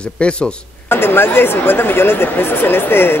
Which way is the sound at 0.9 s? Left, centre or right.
Left.